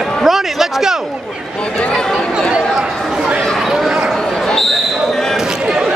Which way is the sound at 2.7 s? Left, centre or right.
Centre.